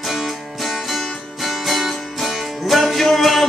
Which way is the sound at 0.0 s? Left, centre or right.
Centre.